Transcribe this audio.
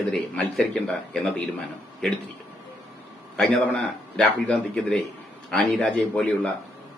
മത്സരിക്കേണ്ട എന്ന തീരുമാനം എടുത്തിരിക്കുന്നു. കഴിഞ്ഞ തവണ രാഹുൽ ഗാന്ധിക്കെതിരെ ആനി രാജയെ പോലെയുള്ള